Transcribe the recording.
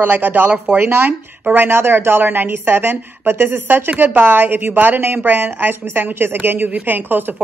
Like $1.49, but right now they're $1.97. But this is such a good buy. If you bought a name brand ice cream sandwiches, again, you'll be paying close to